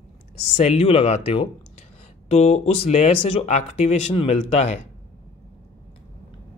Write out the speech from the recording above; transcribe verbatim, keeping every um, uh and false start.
सेल्यू लगाते हो तो उस लेयर से जो एक्टिवेशन मिलता है।